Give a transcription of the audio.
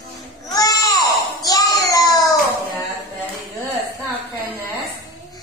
Red, yellow. Yes, very good. Now, okay, next.